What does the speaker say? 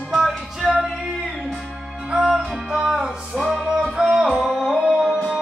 マイジャニーあんたその子。